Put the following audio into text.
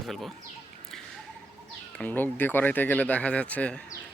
ফেলবো, কারণ লোক দিয়ে করাইতে গেলে দেখা যাচ্ছে।